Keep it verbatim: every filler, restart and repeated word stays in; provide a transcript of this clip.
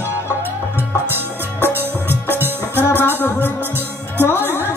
एकरा बाद होई। कौन है?